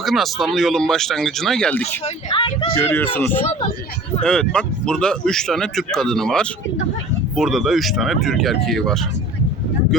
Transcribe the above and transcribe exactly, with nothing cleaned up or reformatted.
Bakın Aslanlı yolun başlangıcına geldik. Görüyorsunuz. Evet, bak burada üç tane Türk kadını var. Burada da üç tane Türk erkeği var.